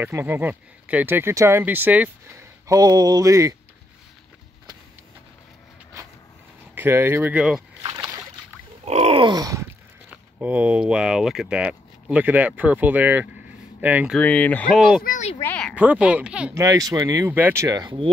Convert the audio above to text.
Come on, come on, come on. Okay, take your time, be safe. Holy. Okay, here we go. Oh, oh wow, look at that. Look at that purple there and green. Purple's really rare. Purple, nice one, you betcha.